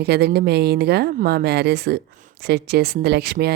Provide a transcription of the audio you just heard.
కదండి మెయిన్గా మా మ్యారేజ్ సెట్ చేసింది లక్ష్మీ.